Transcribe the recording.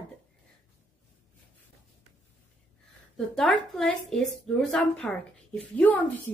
The third place is Dolsan Park. If you want to see